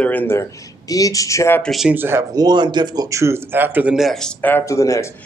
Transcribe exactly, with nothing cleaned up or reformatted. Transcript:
They're in there. Each chapter seems to have one difficult truth after the next, after the next.